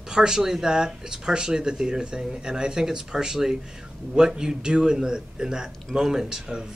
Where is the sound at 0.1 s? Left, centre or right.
Centre.